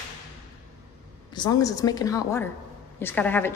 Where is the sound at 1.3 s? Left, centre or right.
Centre.